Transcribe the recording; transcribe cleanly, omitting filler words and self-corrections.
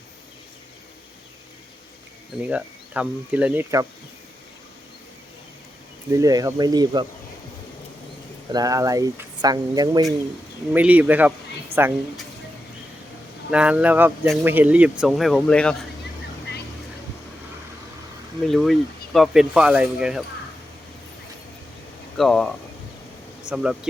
อันนี้ก็ทำทีละนิดครับ เรื่อยๆครับไม่รีบครับ ขนาดอะไรสั่งยังไม่รีบเลยครับ สั่ง นานแล้วครับยังไม่เห็นรีบส่งให้ผมเลยครับ ไม่รู้ว่าเป็นเพราะอะไรเหมือนกันครับ ก็ สำหรับคลิป